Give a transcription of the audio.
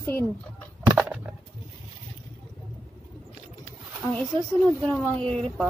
Asin. Ang isusunod ko namang i-repack.